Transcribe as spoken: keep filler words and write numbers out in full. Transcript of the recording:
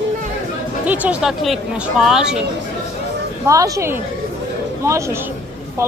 Ti ćeš da klikneš, važi. Važi. Možeš.